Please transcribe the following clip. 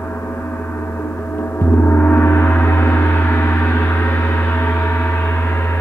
(no speech)